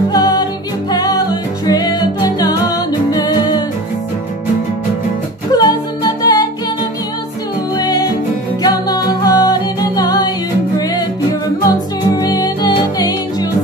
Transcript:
Part of your power trip, Anonymous. Claws in my back and I'm used to it. Got my heart in an iron grip. You're a monster in an angel's.